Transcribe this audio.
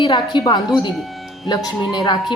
राखी बांधू दिली. लक्ष्मीने राखी.